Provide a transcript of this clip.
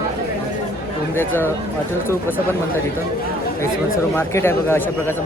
उमऱ्याचं hotel चौक असं पण म्हणतात इथं. हे सर्व मार्केट आहे बघा, अशा प्रकारचं.